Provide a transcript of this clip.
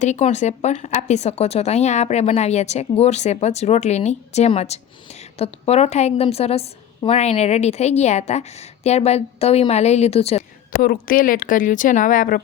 ત્રિકોણ શેપ પણ આપી શકો છો. તો અહીંયા આપણે બનાવ્યા છે ગોળ શેપ જ, રોટલીની જેમ જ. તો પરોઠા એકદમ સરસ વણાઈને રેડી થઈ ગયા હતા. ત્યારબાદ તવીમાં લઈ લીધું છે, થોડુંક તેલ એડ કર્યું છે અને હવે આપણે